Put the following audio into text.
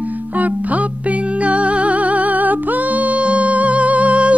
Are popping up all